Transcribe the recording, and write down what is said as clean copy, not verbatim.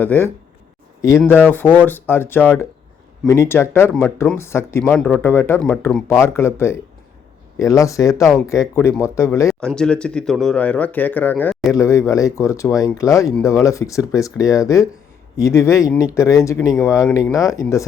இந்த force அர்ச்சார்ட் mini tractor மற்றும் Shaktimaan rotavator மற்றும் பார்க்கலப்பை எல்லாம் சேர்த்து அவங்க கேட்கக்கூடிய மொத்த விலை 5,90,000 ரூபா கேட்குறாங்க. நேரில் போய் விலையை குறைச்சி வாங்கிக்கலாம். இந்த விலை ஃபிக்ஸ்டு ப்ரைஸ் கிடையாது. இதுவே இன்னைக்கு ரேஞ்சுக்கு நீங்கள் வாங்குனீங்கன்னா இந்த.